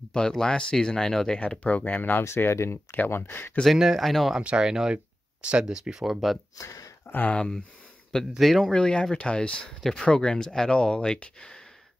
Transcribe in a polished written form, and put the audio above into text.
But last season, I know they had a program, and obviously I didn't get one because I know, I'm sorry, I know I've said this before, but they don't really advertise their programs at all. Like,